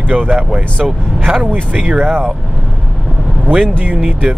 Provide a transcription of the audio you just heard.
Go that way. So how do we figure out when do you need to